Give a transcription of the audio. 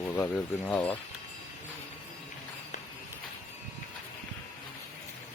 Burada bir bina var.